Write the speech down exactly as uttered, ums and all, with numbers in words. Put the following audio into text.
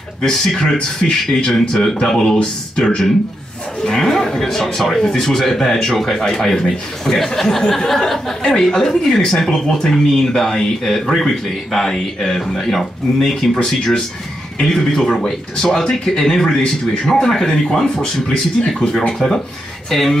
The secret fish agent, uh, double O Sturgeon. Yeah? Okay, so, sorry, this was a bad joke, I, I, I admit. Okay. Anyway, uh, let me give you an example of what I mean by, uh, very quickly, by um, you know, making procedures a little bit overweight. So I'll take an everyday situation, not an academic one for simplicity, because we're all clever. Um,